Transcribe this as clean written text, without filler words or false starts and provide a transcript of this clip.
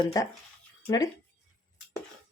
ಅಂತ ನೋಡಿ.